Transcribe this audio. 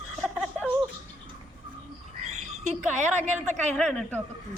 ഈ കയർ അങ്ങനത്തെ കയറാണ് കേട്ടോ.